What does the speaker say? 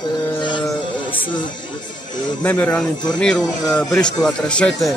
S memorijalnim turnirom Briškula Trešete.